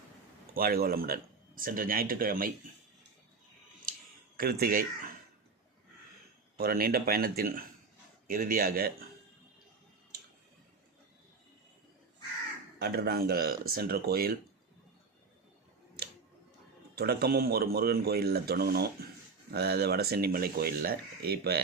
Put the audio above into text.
வாழ்க வளமுடன். சென்ற ஞாயிற்றுக்கிழமை கிருத்திகை, ஒரு நீண்ட பயணத்தின் இறுதியாக அன்று நாங்கள் சென்ற கோயில் தொடக்கமும் ஒரு முருகன் கோயிலில் தொடங்கினோம். அதாவது வடசென்னிமலை கோயிலில். இப்போ